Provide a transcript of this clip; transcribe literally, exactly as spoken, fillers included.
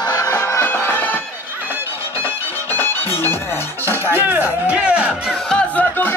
Yeah, yeah. まずはここ。